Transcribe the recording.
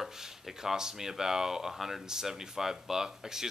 It cost me about 175 bucks, excuse